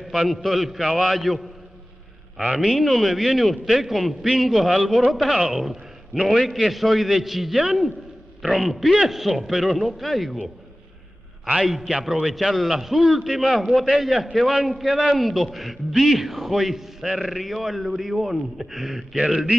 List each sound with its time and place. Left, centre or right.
0.0 s a man's voice: centre
2.6 s a man's voice: centre
11.6 s a man's voice: centre